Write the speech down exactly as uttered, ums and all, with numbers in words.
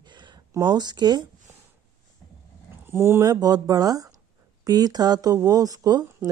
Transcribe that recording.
Mouse के मुंह में बहुत बड़ा पी था तो वो उसको।